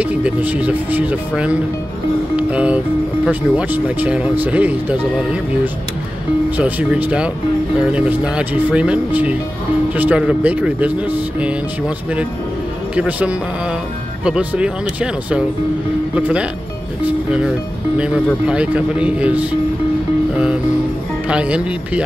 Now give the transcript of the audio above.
Baking business. She's a friend of a person who watches my channel and said, hey, he does a lot of interviews. So she reached out. Her name is Naji Freeman. She just started a bakery business and she wants me to give her some publicity on the channel. So look for that. And her name of her pie company is Pie Envy,